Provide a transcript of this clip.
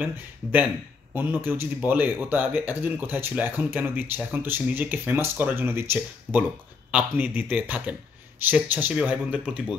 দেন। অন্য কেউ যদি বলে ও তো আগে এতদিন কোথায় ছিল, এখন কেন দিচ্ছে, এখন তো সে নিজেকে ফেমাস করার জন্য দিচ্ছে, বলুক, আপনি দিতে থাকেন। স্বেচ্ছাসেবী ভাই বোনদের প্রতি বলছি।